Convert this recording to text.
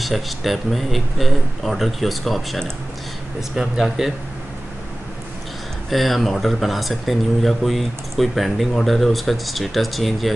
Tab में एक order kiosk का ऑप्शन है। इस पर हम जाके हम ऑर्डर बना सकते हैं न्यू, या कोई पेंडिंग ऑर्डर है उसका स्टेटस चेंज या।